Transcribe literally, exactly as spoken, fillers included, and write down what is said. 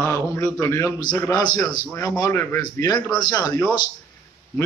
Ah, hombre, Otoniel, muchas gracias, muy amable. Pues bien, gracias a Dios. Muy